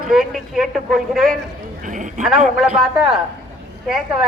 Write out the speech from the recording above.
வேண்டி கேட்டுக்கொள்கிறேன். ஆனா உங்களை பார்த்தா கேட்க.